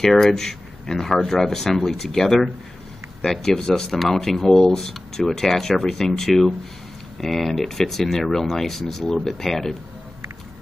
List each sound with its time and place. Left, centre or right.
0.0 s speech: centre